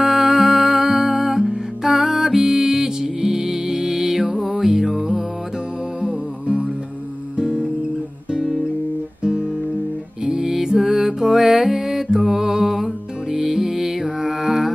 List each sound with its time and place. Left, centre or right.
0.0 s music: centre
8.3 s guitar: centre
10.2 s music: centre